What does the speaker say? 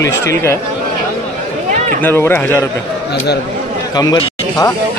Steel का है। कितना रुपये है? 1000 रुपये। 1000 रुपये। कम कर। हाँ।